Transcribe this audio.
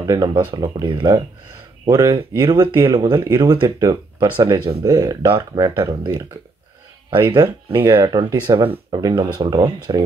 அப்படின்னு நம்ம சொல்லக்கூடியதில் ஒரு 27 முதல் 28% வந்து டார்க் மேட்டர் வந்து இருக்குது. ஐதர் நீங்கள் 27 அப்படின்னு நம்ம சொல்கிறோம், சரிங்களா?